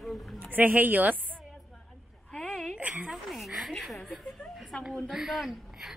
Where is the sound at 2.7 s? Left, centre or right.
Right.